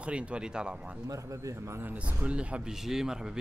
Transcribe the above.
اخرين تولي تلعب معناتها. ومرحبا بهم معناها الناس الكل اللي حاب يجي مرحبا.